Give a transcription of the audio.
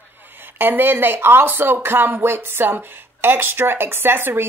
And then they also come with some extra accessories.